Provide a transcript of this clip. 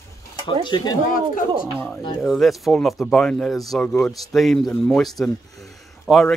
Hot chicken. Oh, yeah, that's fallen off the bone. That is so good. Steamed and moist, and I reckon.